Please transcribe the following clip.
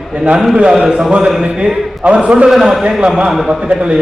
என் அன்பு அந்த சகோதரனுக்கு அவர் சொல்றதை நம்ம கேட்கலாமா? அந்த 10 கட்டளை.